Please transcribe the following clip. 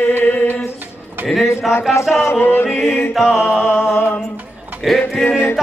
En esta casa bonita que tiene.